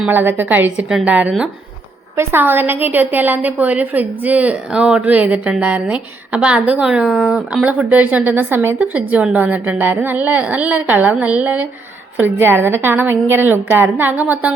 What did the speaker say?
നമ്മളതൊക്കെ കഴിച്ചിട്ടുണ്ടായിരുന്നു. അപ്പോൾ സഹോദരനൊക്കെ 27-ാം തീയതി പോയൊരു ഫ്രിഡ്ജ് ഓർഡർ ചെയ്തിട്ടുണ്ടായിരുന്നേ. അപ്പോൾ അത് നമ്മൾ ഫുഡ് കഴിച്ചുകൊണ്ടിരുന്ന സമയത്ത് ഫ്രിഡ്ജ് കൊണ്ടുവന്നിട്ടുണ്ടായിരുന്നു. നല്ലൊരു കളർ, നല്ലൊരു ഫ്രിഡ്ജായിരുന്നു. അത് കാണാൻ ഭയങ്കര ലുക്കായിരുന്നു. അങ്ങ് മൊത്തം.